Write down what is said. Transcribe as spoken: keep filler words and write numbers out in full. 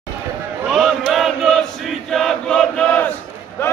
Οργάνωση και αγώνας.